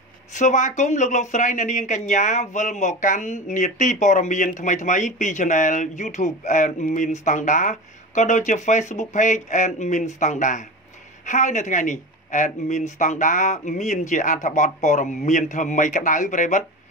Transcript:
ស្វាគមន៍លោកលោកស្រីអ្នកនាងកញ្ញាវិលមកកាន់នាទីព័ត៌មានថ្មីៗពី Channel YouTube Admin Standard ក៏ដូចជា Facebook Page Admin Standard។ ហើយនៅថ្ងៃនេះ Admin Standard មានជាអត្ថបទព័ត៌មានថ្មីក្តៅប្រិយមិត្ត។